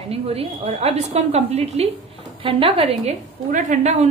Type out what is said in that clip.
Lining हो रही है। और अब इसको हम कम्प्लीटली ठंडा करेंगे। पूरा ठंडा होने।